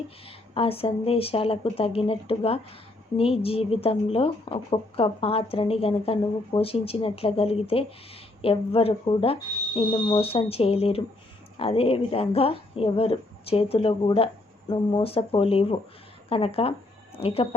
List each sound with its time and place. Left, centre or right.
0.3 s a woman's voice: left